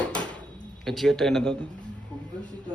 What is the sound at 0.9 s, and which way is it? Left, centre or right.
Speech, centre.